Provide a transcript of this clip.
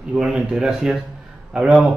Igualmente, gracias. Hablábamos.